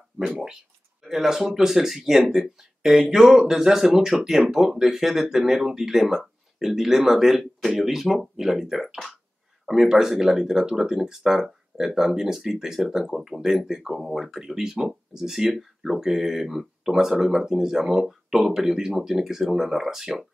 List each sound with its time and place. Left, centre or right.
1.0 s speech: centre